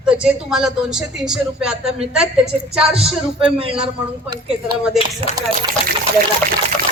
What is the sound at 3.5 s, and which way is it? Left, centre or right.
Speech, right.